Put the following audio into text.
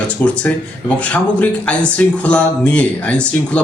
কাজ করছে এবং সামগ্রিক আইন শৃঙ্খলা নিয়ে, আইন শৃঙ্খলা।